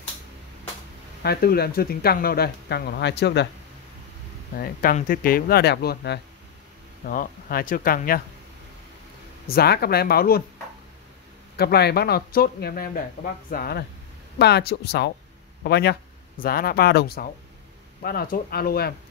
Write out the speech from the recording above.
24 là em chưa tính căng đâu, đây, căng của nó hai trước đây. Đấy, căng thiết kế cũng rất là đẹp luôn đây. Đó, hai chiếc căng nhá. Giá cặp này em báo luôn. Cặp này bác nào chốt ngày hôm nay em để các bác giá này 3,6 triệu các bác nhá. Giá là 3 đồng 6. Bác nào chốt alo em.